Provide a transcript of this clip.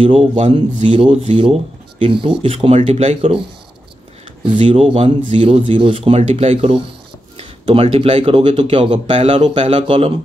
0 1 0 0 into इसको multiply करो, 0 1 0 0 इसको मल्टीप्लाई करो। तो मल्टीप्लाई करोगे तो क्या होगा, पहला रो पहला कॉलम।